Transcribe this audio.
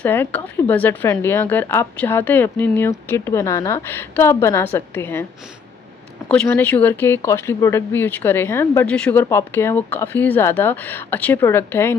हैं, काफ़ी budget friendly हैं। अगर आप चाहते हैं अपनी न्यू किट बनाना तो आप बना सकते हैं। कुछ मैंने शुगर के कॉस्टली प्रोडक्ट भी यूज करे हैं, बट जो शुगर पॉप के हैं वो काफ़ी ज़्यादा अच्छे प्रोडक्ट हैं।